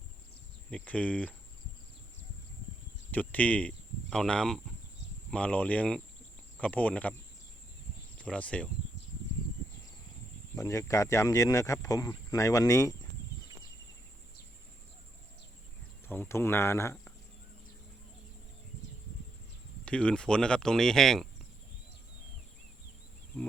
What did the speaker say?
นี่คือ จุดที่เอาน้ำ มาหล่อเลี้ยง ข้าวโพดนะครับ โซลาร์เซลล์ บรรยากาศยามเย็นนะครับผมในวันนี้ ของทุ่งนานะฮะ ที่อื่นฝนนะครับ ตรงนี้แห้ง